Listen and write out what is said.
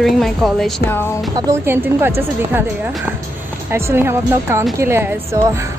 My college now. आप लोग canteen को अच्छे से दिखा देगा। एक्चुअली हम अपना काम के लिए आए, सो।